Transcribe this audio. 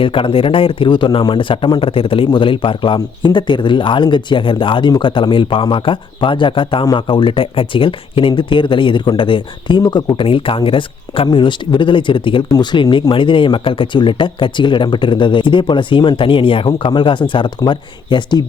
கடந்த 2021ஆம் ஆண்டு சட்டமன்ற தேர்தலை முதலில் பார்க்கலாம். இந்த தேர்தலில் ஆளுங்கட்சியாக இருந்த அதிமுக தலைமையில் பாமக, பாஜக, தமாக உள்ளிட்ட கட்சிகள் இணைந்து தேர்தலை எதிர்கொண்டது. திமுக கூட்டணியில் காங்கிரஸ், கம்யூனிஸ்ட், விடுதலை சிறுத்தைகள், முஸ்லீம் லீக், மனிதநேய மக்கள் கட்சி உள்ளிட்ட கட்சிகள் இடம்பெற்றிருந்தது. இதேபோல சீமான் தனி அணியாகவும் கமல்ஹாசன், சரத்குமார், SD.